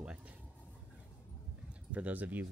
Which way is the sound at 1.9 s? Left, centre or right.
Right.